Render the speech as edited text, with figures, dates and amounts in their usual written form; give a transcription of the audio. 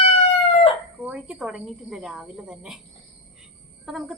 കോഴിക്ക് തുടങ്ങിയിട്ടുണ്ട് രാവിലെ തന്നെ. അപ്പൊ നമുക്ക്